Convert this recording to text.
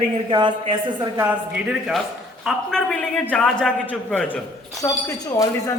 এর কাজ, এসএস এর কাজ, গেটের কাজ, আপনার বিল্ডিং এর যা যা কিছু প্রয়োজন সব কিছু অল ডিজাইন।